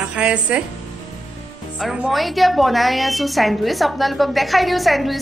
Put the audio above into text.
খাই আছে আৰু মই এতিয়া বনাই আছোঁ চেণ্ডউইচ। আপোনালোকক দেখাই দিওঁ চেণ্ডউইচ।